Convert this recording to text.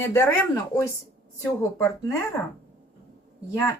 Недаремно ось цього партнера я.